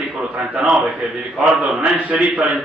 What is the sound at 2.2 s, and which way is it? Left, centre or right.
Speech, right.